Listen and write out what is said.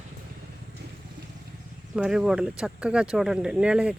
మర్రి బోడలు చక్కగా చూడండి, నీళ్ళకి.